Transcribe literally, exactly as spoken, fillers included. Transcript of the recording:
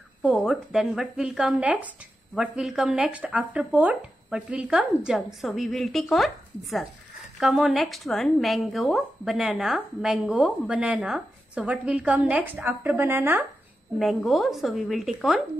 Pot, then what will come next? What will come next after pot? What will come? Jug. So we will tick on jug. Come on next one, mango, banana, mango, banana. So what will come next after banana? Mango. So we will tick on.